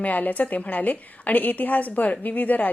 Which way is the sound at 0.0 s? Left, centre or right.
Left.